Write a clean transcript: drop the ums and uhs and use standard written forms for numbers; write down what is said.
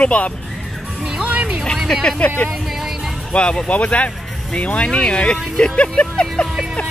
Bob. What was that?